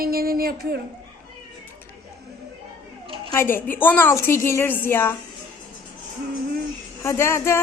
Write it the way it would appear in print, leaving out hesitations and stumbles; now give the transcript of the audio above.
Geleni yapıyorum. Hadi bir 16'ya geliriz ya. Hadi hadi.